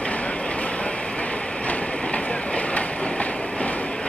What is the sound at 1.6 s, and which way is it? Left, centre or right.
Train, left.